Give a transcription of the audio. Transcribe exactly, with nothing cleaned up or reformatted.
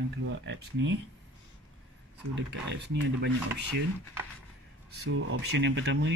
Keluar apps ni. So dekat apps ni ada banyak option. So option yang pertama ni.